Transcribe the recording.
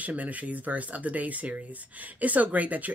Ministries Verse of the Day series. It's so great that you're